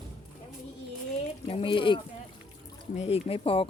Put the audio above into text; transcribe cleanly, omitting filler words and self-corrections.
ยังมีอีก ยังมีอีก มีอีกไม่พอ